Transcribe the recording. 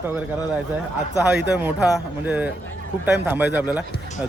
वगैरे करायला जायचं आहे. आजचा हा इथं मोठा म्हणजे खूप टाईम थांबायचा आपल्याला.